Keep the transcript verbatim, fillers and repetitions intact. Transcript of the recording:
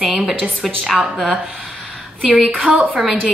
Same, but just switched out the Theory coat for my J.